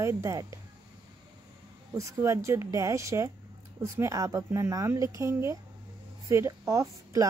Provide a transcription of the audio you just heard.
That. उसके बाद जो डैश है उसमें आप अपना नाम लिखेंगे, फिर ऑफ।